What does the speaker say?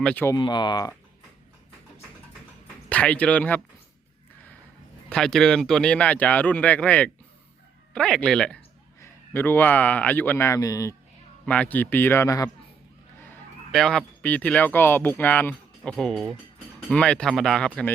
มาชม ไทยเจริญครับ ไทยเจริญตัวนี้น่าจะรุ่นแรกแรก แรกเลยแหละ ไม่รู้ว่าอายุอานามนี่ มากี่ปีแล้วนะครับ แล้วครับปีที่แล้วก็บุกงาน โอ้โห ไม่ธรรมดาครับคันนี้